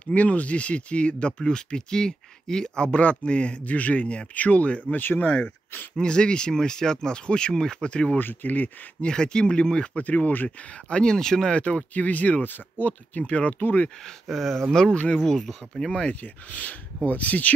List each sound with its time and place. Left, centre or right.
0.0 s speech: left
4.9 s speech: left
5.2 s speech: left
8.2 s speech: left
9.0 s speech: centre
10.0 s speech: left
10.9 s speech: centre
11.5 s speech: left
14.2 s speech: centre
16.1 s speech: left